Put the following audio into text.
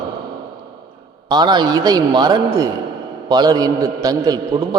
ஆனால் இதை மறந்து பலர் இன்று தங்கள் குடும்ப